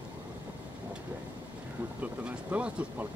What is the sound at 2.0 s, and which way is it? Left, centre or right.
Boat, centre.